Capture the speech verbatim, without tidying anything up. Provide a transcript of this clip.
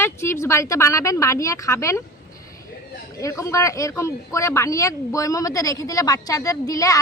Chips বাড়িতে বানাবেন, বানিয়ে খাবেন। এরকম করে এরকম করে বানিয়ে বয়মের মধ্যে রেখে দিলে, বাচ্চাদের দিলে।